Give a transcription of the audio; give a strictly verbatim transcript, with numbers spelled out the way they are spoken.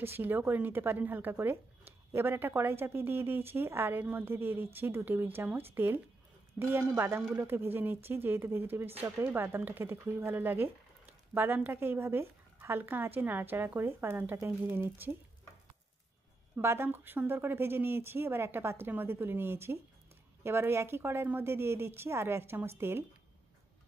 শিলেও করে নিতে পারেন হালকা করে। এবার একটা কড়াই চাপিয়ে দিয়ে দিয়েছি, আর এর মধ্যে দিয়ে দিচ্ছি দু টেবিল চামচ তেল। দিয়ে আমি বাদামগুলোকে ভেজে নিচ্ছি। যেহেতু ভেজিটেবলস চপে বাদামটা খেতে খুবই ভালো লাগে। বাদামটাকে এইভাবে হালকা আঁচে নাড়াচাড়া করে বাদামটাকে আমি ভেজে নিচ্ছি। বাদাম খুব সুন্দর করে ভেজে নিয়েছি। এবার একটা পাত্রের মধ্যে তুলে নিয়েছি। এবার ওই একই কড়াইয়ের মধ্যে দিয়ে দিচ্ছি আরও এক চামচ তেল।